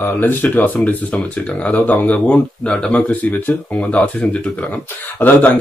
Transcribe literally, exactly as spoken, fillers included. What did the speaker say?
Legislative assembly system வச்சிருக்காங்க. அதாவது அவங்க ஓன் டெமோக்ரஸி வச்சு அவங்க வந்து ஆட்சி செஞ்சுட்டு இருக்காங்க. அதாவது அங்க.